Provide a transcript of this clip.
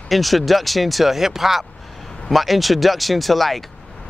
Introduction to hip hop, my introduction to like